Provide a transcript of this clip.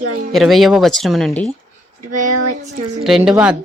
20వ వచనము నుండి 20వ వచనం. రెండవ.